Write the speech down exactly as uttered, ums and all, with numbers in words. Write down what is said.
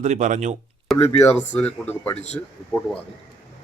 മന്ത്രി പറഞ്ഞു. W P R എസിനെ കൊണ്ട് ഇത് പഠിച്ച് റിപ്പോർട്ട് വാങ്ങി.